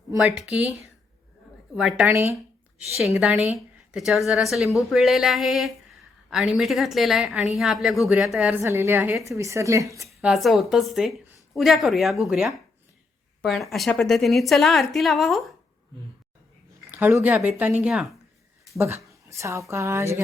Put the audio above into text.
मटकी, वाटाणे, शेंगदाणे, त्याच्यावर जरासं लिंबू पिळलेलं आहे आणि मीठ घातलेलं आहे आणि ह्या आपल्या घुगऱ्या तयार झालेल्या आहेत. विसरले, असं होतंच ते. उद्या करूया घुगऱ्या. पण अशा पद्धतीने चला आरती लावा हो. हळू घ्या, बेतानी घ्या. बघा, सावकाश घ्या.